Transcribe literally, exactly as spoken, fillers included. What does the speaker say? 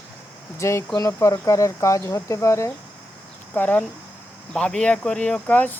যে কোনো প্রকারের কাজ হতে পারে, কারণ ভাবিয়া করিও কাজ।